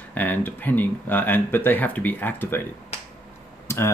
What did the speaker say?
And depending, but they have to be activated.